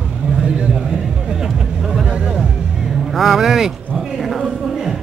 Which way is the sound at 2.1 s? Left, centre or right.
Right.